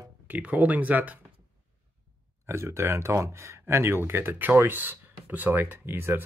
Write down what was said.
Keep holding that as you turn it on, and you'll get a choice to select either